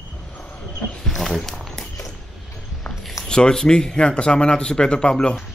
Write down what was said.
Okay. So it's me. Yan, kasama natin si Pedro Pablo.